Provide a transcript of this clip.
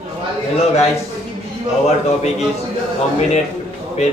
Hello guys, our topic is combined.